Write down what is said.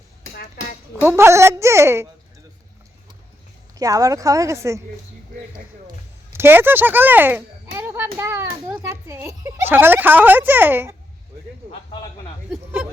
খুব ভালো লাগছে। কি আবারও খাওয়া হয়ে গেছে? খেয়েছো সকালে? সকালে খাওয়া হয়েছে?